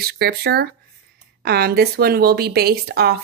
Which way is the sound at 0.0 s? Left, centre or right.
Right.